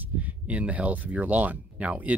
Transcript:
in the health of your lawn. Now, it